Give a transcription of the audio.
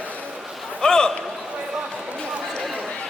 바로!